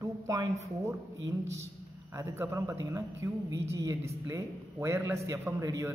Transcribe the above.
2.4 inch. அதுக்கப்புறம் பார்த்தீங்கன்னா QVGA display, wireless FM radio.